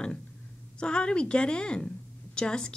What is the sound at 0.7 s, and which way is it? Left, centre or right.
A woman's voice, centre.